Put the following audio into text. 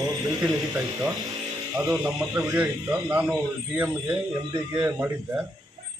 ಬೆಲ್ಟಿ ನಡೀತಾ ಇತ್ತು. ಅದು ನಮ್ಮ ಹತ್ರ ವಿಡಿಯೋ ಇತ್ತು. ನಾನು DMಗೆ, MDಗೆ ಮಾಡಿದ್ದೆ.